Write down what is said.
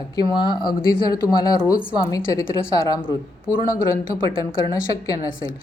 किंवा अगदी जर तुम्हाला रोज स्वामी चरित्र सारामृत पूर्ण ग्रंथ पठण करणं शक्य नसेल.